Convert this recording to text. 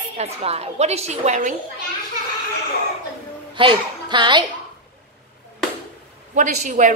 That's right. What is she wearing? Hey, Thái. What is she wearing?